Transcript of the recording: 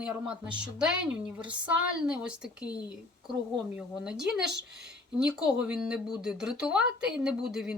Аромат на щодень, універсальний, ось такий, кругом його надінеш, нікого він не буде дратувати, не буде він.